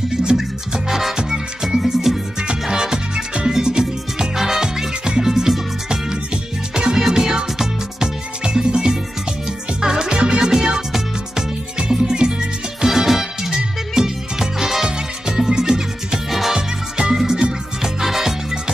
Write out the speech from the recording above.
Mío, mío, mío. Mío, mío, mío.